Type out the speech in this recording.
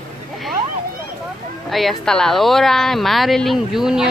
Ahí está la Dora, Marilyn, Junior.